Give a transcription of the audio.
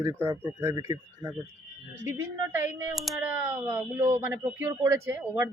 চুরি করার পর কোথায় বিক্রি করতে না করতে? বিভিন্ন টাইমে ওনারা ওগুলো মানে প্রকিউর করেছে ওভার।